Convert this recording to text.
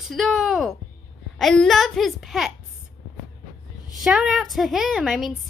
though. I love his pets. Shout out to him. I mean,